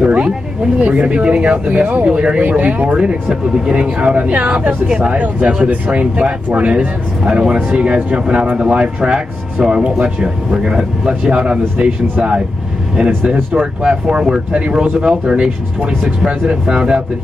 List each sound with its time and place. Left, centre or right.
0.0 s a sound: right
0.7 s speech: right
2.4 s speech: right
3.7 s speech: right
13.6 s speech: centre